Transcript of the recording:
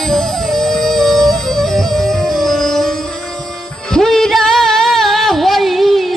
হুইরা হই।